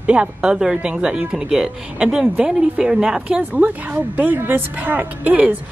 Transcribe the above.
They have other things that you can get. And then Vanity Fair napkins. Look how big this pack is.